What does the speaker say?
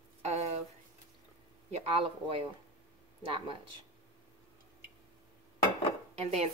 of your olive oil, not much. And then